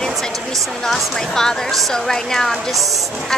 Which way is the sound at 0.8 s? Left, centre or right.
Centre.